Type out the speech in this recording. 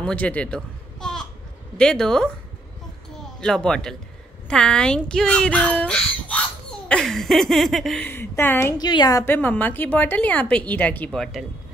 मुझे दे दो, दे दो, लो bottle. Thank you Iru, thank you. यहाँ पे मम्मा की बॉटल, यहाँ पे ईरा की बॉटल।